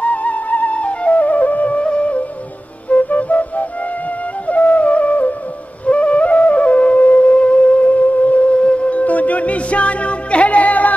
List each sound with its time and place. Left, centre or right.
0.0 s flute: left
1.9 s music: left
5.9 s flute: left